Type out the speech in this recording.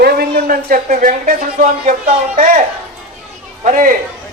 గోవిందుని అని చెప్పి వెంకటేశ్వర స్వామి చెప్తా ఉంటే మరి.